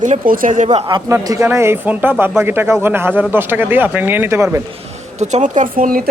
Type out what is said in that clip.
দিলে পৌঁছে যাবে আপনার ঠিকানায় এই ফোনটা। বাদ বাকি টাকা ওখানে 1010 টাকা দিয়ে আপনি নিয়ে নিতে পারবেন। তো চমৎকার ফোন নিতে।